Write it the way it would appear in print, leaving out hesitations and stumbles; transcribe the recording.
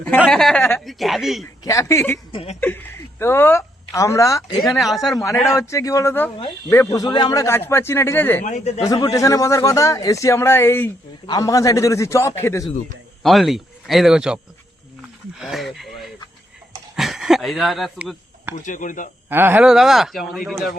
ক্যাবি। তো আমরা এখানে আসার মানেটা হচ্ছে কি বলতো, বেফুসুলে আমরা কাজ পাচ্ছি না, ঠিক আছে? রসুলপুর স্টেশনে বসার কথা, এসছি আমরা এই আমবাগান সাইডে চলেছি চপ খেতে শুধু অনলি। এই দেখো চপ। হ্যাঁ হ্যালো দাদা।